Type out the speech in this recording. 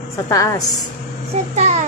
Sa taas. Sa taas.